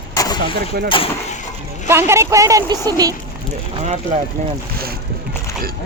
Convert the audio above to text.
కంకర ఎక్కువైనట్టు. కంకర ఎక్కువ అనిపిస్తుంది. అట్లా అట్లనే అనిపిస్తుంది.